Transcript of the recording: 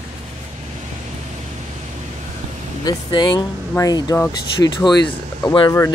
This thing, my dog's chew toys, whatever it